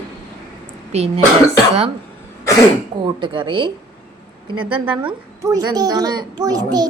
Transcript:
പിന്നെ രസം, കൂട്ടുകറി, പിന്നെ ഇതെന്താണ്? ഇതെന്താണ്?